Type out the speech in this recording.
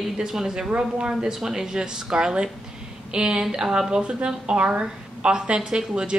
This one is a Realborn, this one is just Scarlet, and both of them are authentic,